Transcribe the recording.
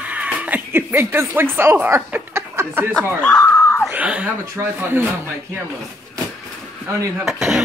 You make this look so hard. This is hard. I don't have a tripod to mount my camera. I don't even have a camera.